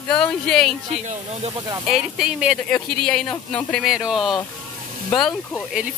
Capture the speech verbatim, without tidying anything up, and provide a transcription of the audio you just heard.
Dragão, gente. Não, não deu pra gravar. Eles têm medo. Eu queria ir no, no primeiro banco. Ele